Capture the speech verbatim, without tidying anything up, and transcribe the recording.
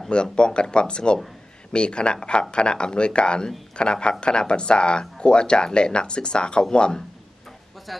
ເມືອງປ້ອງກັນຄວາມສະຫງົບ ມີຄະນະພັກ ຄະນະອຳນວຍການ ຄະນະພັກ ຄະນະບັນຊາ ຄູອາຈານ ແລະ ນັກສຶກສາເຂົ້າຮ່ວມ.